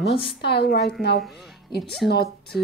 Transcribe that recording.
Style right now. It's not.